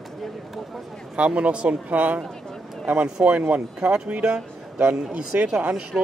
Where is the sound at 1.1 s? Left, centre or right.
Right.